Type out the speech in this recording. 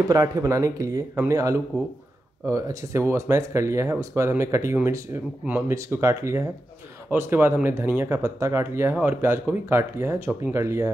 पराठे बनाने के लिए हमने आलू को अच्छे से वो स्मैश कर लिया है। उसके बाद हमने कटी हुई मिर्च को काट लिया है और उसके बाद हमने धनिया का पत्ता काट लिया है और प्याज को भी काट लिया है, चॉपिंग कर लिया है।